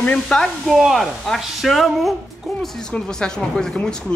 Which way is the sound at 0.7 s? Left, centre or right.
Centre.